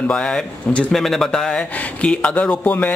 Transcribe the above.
बनवाया है, जिसमें मैंने बताया है कि अगर ओप्पो में।